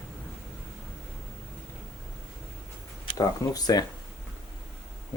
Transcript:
Так, ну все.